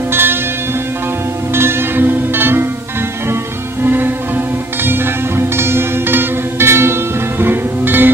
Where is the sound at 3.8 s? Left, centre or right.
Right.